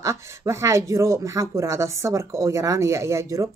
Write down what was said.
Ah waxaa jiro, maxaan ku irahdaa, sabarka oo yaraanaya ayaa jiro.